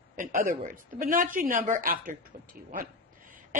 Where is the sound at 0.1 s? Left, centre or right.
Right.